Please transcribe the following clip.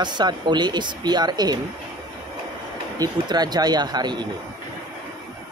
Siasat oleh SPRM di Putrajaya hari ini.